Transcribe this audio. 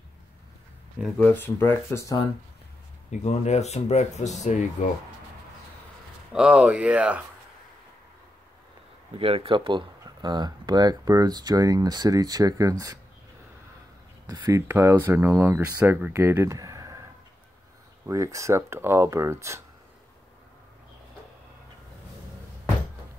You gonna go have some breakfast, hon? You going to have some breakfast? There you go. Oh, yeah. We got a couple blackbirds joining the city chickens. The feed piles are no longer segregated. We accept all birds.